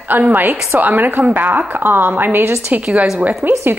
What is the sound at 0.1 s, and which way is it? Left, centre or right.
A woman's voice, right.